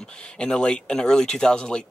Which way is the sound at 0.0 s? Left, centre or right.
Centre.